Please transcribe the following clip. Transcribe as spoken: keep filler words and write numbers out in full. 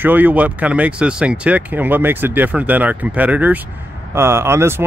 Show you what kind of makes this thing tick and what makes it different than our competitors. Uh, on this one.